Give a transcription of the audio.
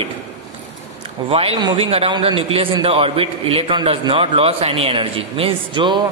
While moving around the nucleus in the orbit, electron does not lose any energy. Means जो